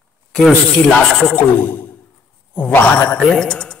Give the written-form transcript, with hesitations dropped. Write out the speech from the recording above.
कि उसकी लाश को कोई वहां रख गया था।